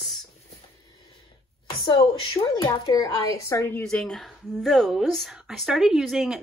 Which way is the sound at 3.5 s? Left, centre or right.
Left.